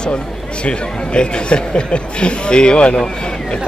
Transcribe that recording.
Sol. Sí. Y bueno,